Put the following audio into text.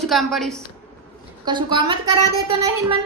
શું કામ પડ્યું? કશું કામ જ કરા દેતો નહીં મને.